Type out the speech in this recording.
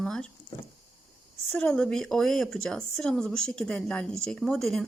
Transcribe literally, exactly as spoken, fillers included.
Sıralı bir oya yapacağız. Sıramız bu şekilde ilerleyecek. Modelin